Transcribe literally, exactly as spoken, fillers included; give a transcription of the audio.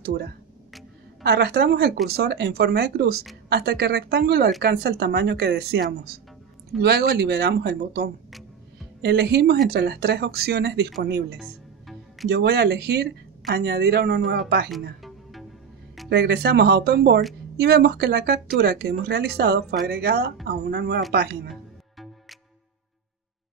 Arrastramos el cursor en forma de cruz hasta que el rectángulo alcanza el tamaño que deseamos. Luego liberamos el botón. Elegimos entre las tres opciones disponibles. Yo voy a elegir añadir a una nueva página. Regresamos a OpenBoard y vemos que la captura que hemos realizado fue agregada a una nueva página.